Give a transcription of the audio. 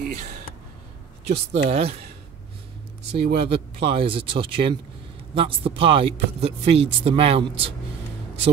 Just there, see where the pliers are touching? That's the pipe that feeds the mount. So